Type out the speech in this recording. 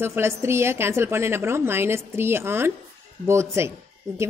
So plus 3 cancel பண்ண என்ன பண்ணுவோம்? Minus 3 on both side. Okay.